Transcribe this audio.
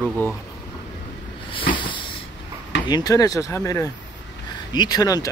그리고 인터넷에서 사면은 2,000원.